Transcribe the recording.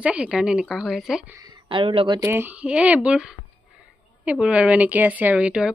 যে সেইকাৰণে এনেকুৱা হৈ আছে। আৰু লগতে এইবোৰ আৰু এনেকৈ আছে। আৰু এইটো আৰু।